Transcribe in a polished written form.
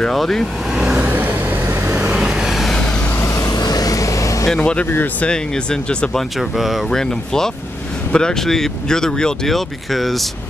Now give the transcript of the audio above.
Reality. And whatever you're saying isn't just a bunch of random fluff, but actually you're the real deal because